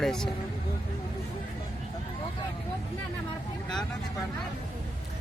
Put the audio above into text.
છે.